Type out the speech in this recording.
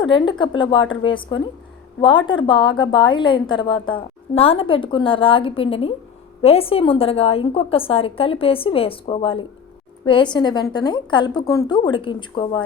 2 కప్పుల వాటర్ వేసుకొని వాటర్ బాగా బాయిల్ అయిన తర్వాత నానబెట్టుకున్న రాగి పిండిని వేసే ముందరగా ఇంకొకసారి కలిపేసి వేసుకోవాలి. వేసిన వెంటనే కలుపుకుంటూ ఉడికించుకోవాలి.